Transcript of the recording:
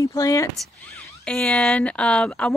Plant, and I